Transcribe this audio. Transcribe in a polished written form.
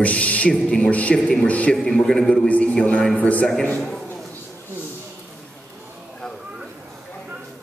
We're shifting, we're shifting, we're shifting. We're going to go to Ezekiel 9 for a second.